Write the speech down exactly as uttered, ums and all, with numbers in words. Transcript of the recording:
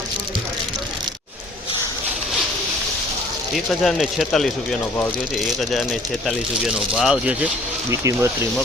એક હજાર ને છેતાલીસ રૂપિયાનો ભાવ થયો છે. એક હજાર ને છેતાલીસ રૂપિયાનો ભાવ થયો છે બીટી બત્રી.